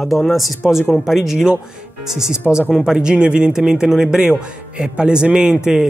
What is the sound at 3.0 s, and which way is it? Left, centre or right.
Speech, centre.